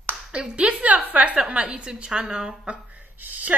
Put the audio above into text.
If this is your first time on my YouTube channel, share.